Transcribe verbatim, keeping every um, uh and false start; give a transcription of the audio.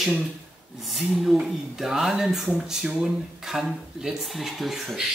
Sinusoidalen Funktion kann letztlich durch